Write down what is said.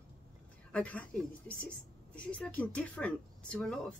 Okay, this is looking different to a lot of